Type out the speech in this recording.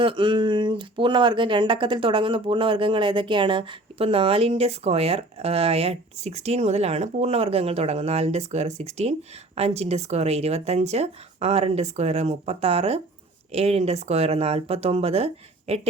പൂർണ്ണവർഗ്ഗം രണ്ടക്കത്തിൽ തുടങ്ങുന്ന പൂർണ്ണവർഗ്ഗങ്ങൾ ഏതൊക്കെയാണ്? ഇപ്പോൾ 4-ന്റെ സ്ക്വയർ ആയ 16 മുതലാണ് പൂർണ്ണവർഗ്ഗങ്ങൾ തുടങ്ങുന്നത്. 4-ന്റെ സ്ക്വയർ 16, 5-ന്റെ സ്ക്വയർ 25, 6-ന്റെ സ്ക്വയർ 36, 7-ന്റെ സ്ക്വയർ 49, 8.